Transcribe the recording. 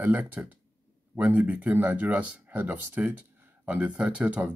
Elected when he became Nigeria's head of state on the 30th of